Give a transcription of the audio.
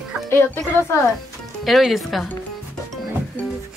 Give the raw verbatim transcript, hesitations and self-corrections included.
え、やってください。エロいですか？